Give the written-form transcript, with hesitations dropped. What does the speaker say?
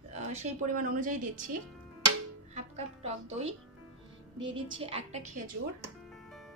সেই পরিমাণ অনুযায়ী দিচ্ছি। হাফ কাপ টক দই দিয়ে দিচ্ছি, একটা খেজুর।